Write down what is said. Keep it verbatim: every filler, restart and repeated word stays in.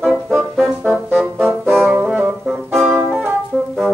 (no speech)